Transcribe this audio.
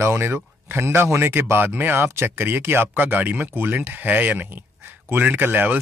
होने दो। ठंडा होने के बाद में आप चेक करिए कि आपका गाड़ी में कूलेंट है या नहीं। कूलेंट का लेवल।